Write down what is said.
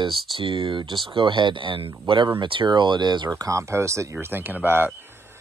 Is to just go ahead and whatever material it is or compost that you're thinking about